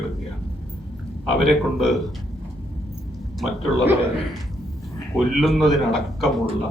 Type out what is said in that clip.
എടുക്കുകയാണ്. അവരെ കൊണ്ട് മറ്റുള്ളവരെ കൊല്ലുന്നതിനടക്കമുള്ള.